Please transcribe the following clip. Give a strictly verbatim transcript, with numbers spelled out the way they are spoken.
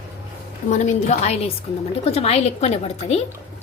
మనం ఇందులో ఆయిల్ వేసుకుందామండి. కొంచెం ఆయిల్ ఎక్కువనే పడుతుంది.